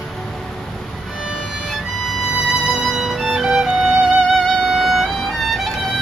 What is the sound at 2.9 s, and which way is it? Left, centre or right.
Music, centre.